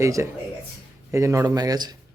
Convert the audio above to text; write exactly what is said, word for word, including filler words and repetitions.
এই যে এই যে নরম হয়ে গেছে।